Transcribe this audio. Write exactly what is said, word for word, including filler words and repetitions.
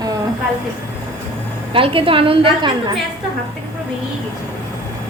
কালকে কালকে তো আনন্দের কান্না। ম্যাচটা হাত থেকে পুরো বেরিয়ে গেছিল।